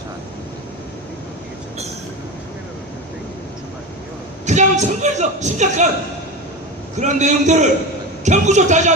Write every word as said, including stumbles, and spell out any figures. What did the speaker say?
그냥 선거에서 심각한 그런 내용들을 경고조차 하지.